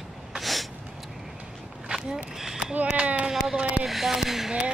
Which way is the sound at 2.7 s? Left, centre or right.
Right.